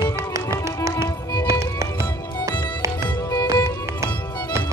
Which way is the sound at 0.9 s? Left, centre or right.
Centre.